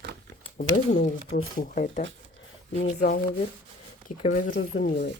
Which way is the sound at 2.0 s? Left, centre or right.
Right.